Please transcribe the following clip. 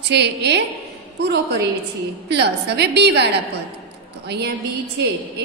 છે એ પૂરો કરીએ છીએ. પ્લસ હવે બી વાળા પદ, તો અહીંયા બી છે.